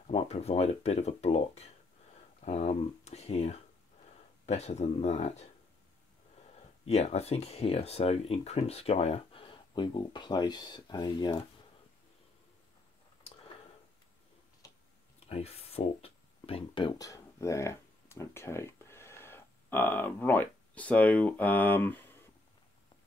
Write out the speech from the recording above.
I might provide a bit of a block here, better than that. Yeah, I think here. So in Krymskaya, we will place a fort being built there. Okay. Right. So.